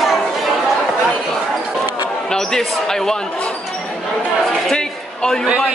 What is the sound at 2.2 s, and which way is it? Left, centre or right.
A man's voice, centre.